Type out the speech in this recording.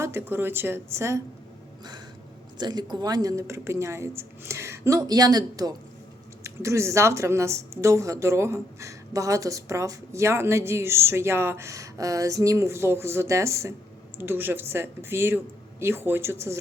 Коротше, це лікування не припиняється. Ну, я не до того. Друзі, завтра в нас довга дорога, багато справ. Я надіюсь, що я зніму влог з Одеси. Дуже в це вірю і хочу це зробити.